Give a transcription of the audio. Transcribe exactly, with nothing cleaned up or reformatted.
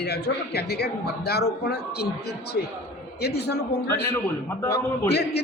રહ્યા છો, તો ક્યાંક ને ક્યાંક મતદારો પણ ચિંતિત છે. તે દિશામાં કોંગ્રેસ બંનેનું બોલ્યું, મતદારોનું બોલ્યું. તે.